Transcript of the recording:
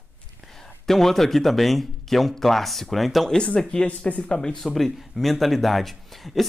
Tem um outro aqui também, que é um clássico, né? Então, esses aqui é especificamente sobre mentalidade. Esse